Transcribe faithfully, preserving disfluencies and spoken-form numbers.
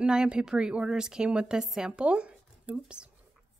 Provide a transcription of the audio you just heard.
Naya Paperie orders came with this sample. Oops.